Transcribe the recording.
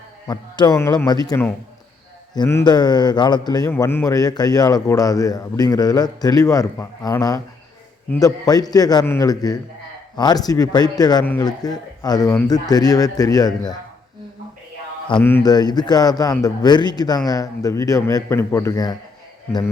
மற்றவங்களை மதிக்கணும், எந்த காலத்துலேயும் வன்முறையை கையாளக்கூடாது அப்படிங்கிறதுல தெளிவாக இருப்பான். ஆனால் இந்த பைத்தியக்காரனுங்களுக்கு, ஆர்சிபி பைத்தியக்காரனுங்களுக்கு அது வந்து தெரியவே தெரியாதுங்க. அந்த இதுக்காக தான், அந்த வெறிக்கு தாங்க இந்த வீடியோ மேக் பண்ணி போட்டிருக்கேன். இந்த.